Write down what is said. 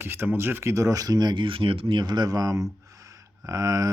Jakieś tam odżywki do roślinek już nie wlewam.